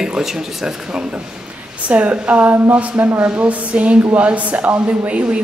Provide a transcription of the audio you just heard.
იყო ჩემთვის, რა თქმა უნდა. So, most memorable thing was on the way we